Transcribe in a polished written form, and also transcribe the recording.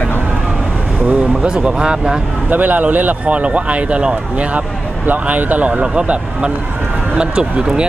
เออมันก็สุขภาพนะ แล้วเวลาเราเล่นละครเราก็ไอตลอดเงี้ยครับ เราไอตลอดเราก็แบบมันจุกอยู่ตรงเนี้ย